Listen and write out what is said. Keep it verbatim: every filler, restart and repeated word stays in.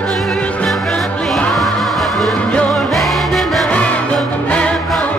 Others differently. By putting your hand in the hand of the man from